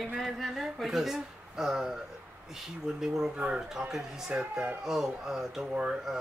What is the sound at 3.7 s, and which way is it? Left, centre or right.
Speech, centre.